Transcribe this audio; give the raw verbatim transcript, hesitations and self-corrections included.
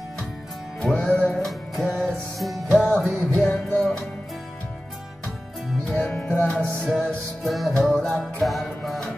Puede que siga viviendo mientras espero la calma.